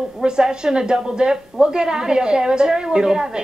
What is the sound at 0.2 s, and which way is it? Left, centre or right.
A man's voice, centre.